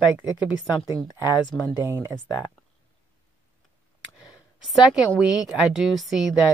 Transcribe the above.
Like, it could be something as mundane as that. Second week, I do see that